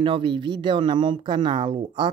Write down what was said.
Novi video na mom kanalu.